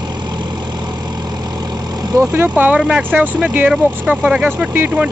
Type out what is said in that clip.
दोस्तों जो power max है उसमें गियर बॉक्स का फ़र्क है, उसमें T20